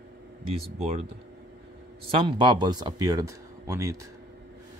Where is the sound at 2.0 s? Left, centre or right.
Right.